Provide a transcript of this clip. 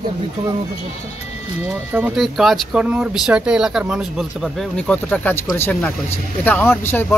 বিক্ষোভের মুখে পড়ছে। মোটামুটি কাজকর্মের বিষয়টা এলাকার মানুষ বলতে পারবে উনি কতটা কাজ করেছেন না করেছেন, এটা আমার বিষয়।